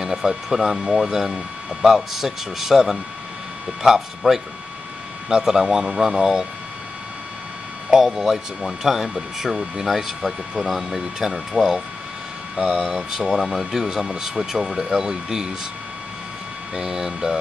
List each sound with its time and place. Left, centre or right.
0.0 s speech: centre
7.9 s speech: centre
10.6 s speech: centre
11.0 s speech: centre
12.5 s speech: right
12.9 s speech: centre
16.7 s speech: centre